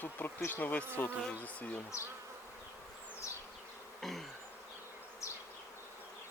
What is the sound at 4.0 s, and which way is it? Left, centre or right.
Bee, centre.